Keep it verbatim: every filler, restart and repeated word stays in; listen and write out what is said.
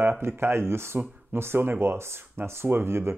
Vai aplicar isso no seu negócio, na sua vida.